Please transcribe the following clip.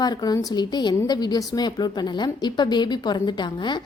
இருக்கணும்னு சொல்லிட்டு எந்த வீடியோஸுமே அப்லோட் பண்ணலை. இப்போ பேபி பிறந்துட்டாங்க.